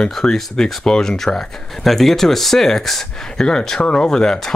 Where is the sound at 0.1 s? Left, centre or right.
Centre.